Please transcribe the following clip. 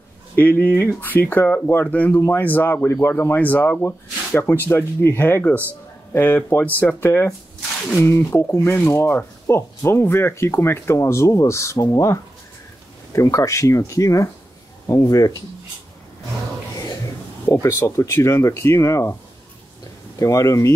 Ele fica guardando mais água, ele guarda mais água e a quantidade de regas pode ser até um pouco menor. Bom, vamos ver aqui como é que estão as uvas, vamos lá? Tem um cachinho aqui, né? Vamos ver aqui. Bom, pessoal, tô tirando aqui, né, ó. Tem um araminho.